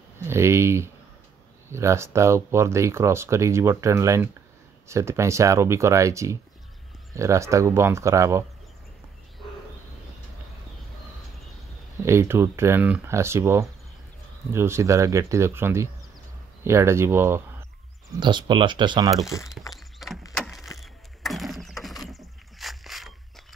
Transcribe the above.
ଏଇ ରାସ୍ତା ଉପର ଦେଇ କ୍ରସ୍ କରିକି ଯିବ ଟ୍ରେନ୍ ଲାଇନ୍, ସେଥିପାଇଁ ସେ ଆରୋ ବି କରାହେଇଛି। ଏ ରାସ୍ତାକୁ ବନ୍ଦ କରାହେବ। ଏଇଠୁ ଟ୍ରେନ୍ ଆସିବ, ଯେଉଁ ସିଧାରେ ଗେଟ୍ଟି ଦେଖୁଛନ୍ତି, ଇଆଡ଼େ ଯିବ ଦଶପଲ୍ଲା ଷ୍ଟେସନ ଆଡ଼କୁ।